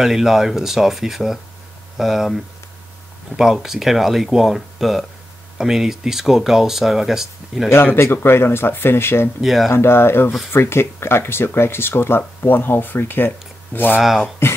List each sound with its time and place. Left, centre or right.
0.0 s speech: centre
7.7 s speech: left
9.4 s speech: centre
9.7 s speech: left
14.4 s speech: left